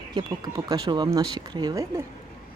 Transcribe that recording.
Я поки покажу вам наші краєвиди.